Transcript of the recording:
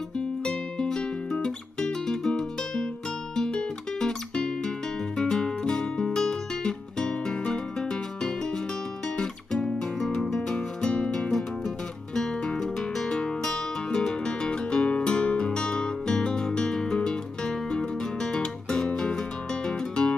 (no speech)